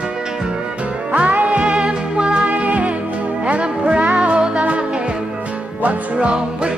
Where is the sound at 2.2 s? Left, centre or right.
Right.